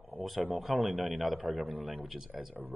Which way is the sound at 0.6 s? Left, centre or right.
Centre.